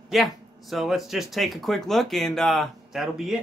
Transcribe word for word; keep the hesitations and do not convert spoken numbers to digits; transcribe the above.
Yeah, so let's just take a quick look and uh, that'll be it.